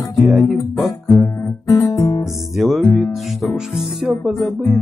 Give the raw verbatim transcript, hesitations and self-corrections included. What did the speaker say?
дяди бока. Сделаю вид, что уж все позабыто.